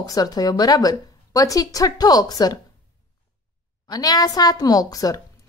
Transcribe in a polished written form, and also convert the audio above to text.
અક્ષર થયો, બરાબર? પછી છઠ્ઠો અક્ષર અને આ સાતમો અક્ષર.